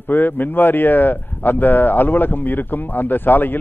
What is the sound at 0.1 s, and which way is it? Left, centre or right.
Speech, left.